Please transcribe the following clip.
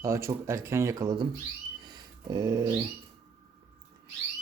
Daha çok erken yakaladım.